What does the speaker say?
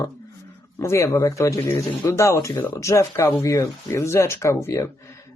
Mówiłem wam, jak to będzie mniej więcej wyglądało, czyli wiadomo, drzewka, mówiłem rzeczka, mówiłem.